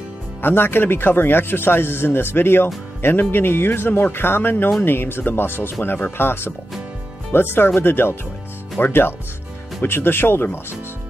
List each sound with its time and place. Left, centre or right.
0.4 s speech: left